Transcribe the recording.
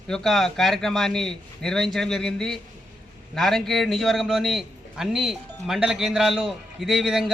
ఈ యొక్క కార్యక్రమాన్ని నిర్వహించడం జరిగింది. నారాయణఖేడ్ నియోజకవర్గంలోని అన్ని మండల కేంద్రాల్లో ఇదే విధంగా.